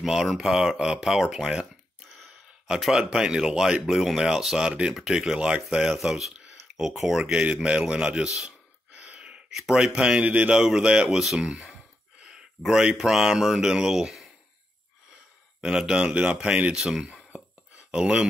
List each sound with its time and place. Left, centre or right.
0.0 s speech: centre
5.9 s speech: centre
7.5 s a sound: centre
10.5 s speech: centre
15.6 s speech: centre
16.7 s speech: centre